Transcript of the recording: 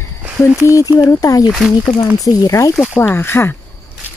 พื้นที่ที่วรุตาอยู่ตรงนี้ก็ประมาณ4 ไร่กว่าๆค่ะ